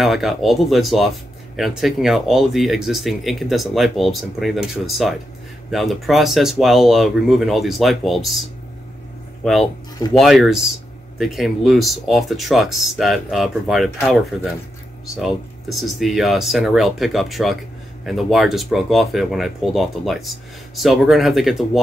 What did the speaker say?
Now I got all the lids off, and I'm taking out all of the existing incandescent light bulbs and putting them to the side. Now in the process, while removing all these light bulbs, well, the wires, they came loose off the trucks that provided power for them. So this is the Centerrail pickup truck, and the wire just broke off it when I pulled off the lights. So we're going to have to get the